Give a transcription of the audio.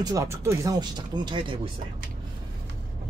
압축도 이상 없이 작동 잘 되고 있어요.